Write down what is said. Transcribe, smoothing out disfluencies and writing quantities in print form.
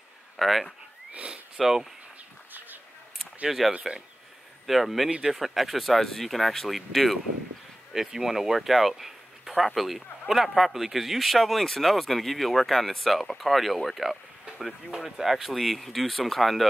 All right, so here's the other thing. There are many different exercises you can actually do if you want to work out properly. Well, not properly, because you shoveling snow is going to give you a workout in itself, a cardio workout. But if you wanted to actually do some kind